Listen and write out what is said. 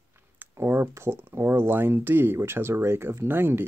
Or line D, which has a rake of 90.